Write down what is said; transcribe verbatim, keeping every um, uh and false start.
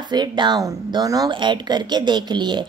फिर डाउन, दोनों ऐड करके देख लिए।